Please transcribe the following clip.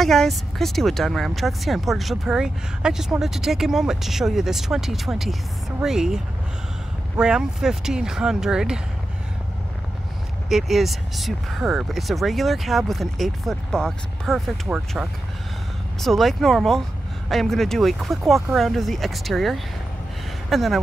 Hi guys, Christy with Dunn Ram Trucks here in Portage la Prairie. I just wanted to take a moment to show you this 2023 Ram 1500. It is superb. It's a regular cab with an 8-foot box, perfect work truck. So like normal, I am going to do a quick walk around of the exterior and then I